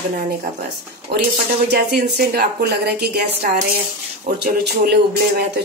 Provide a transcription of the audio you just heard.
बनाने का बस। और ये फटाफट जैसे इंस्टेंट आपको लग रहा है कि गेस्ट आ रहे हैं और चलो छोले उबले हुए हैं तो।